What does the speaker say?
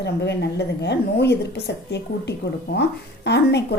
ரொம்பவே நல்லதுங்க. நோய் எதிர்ப்பு சக்தியை கூட்டி கொடுக்கும். ஆண்மை.